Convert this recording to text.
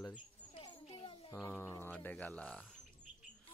ହଁ, ଡେଗାଲା।